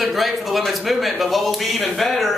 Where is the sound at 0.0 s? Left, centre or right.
Centre.